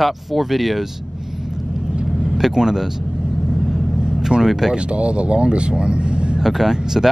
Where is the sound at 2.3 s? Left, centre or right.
Centre.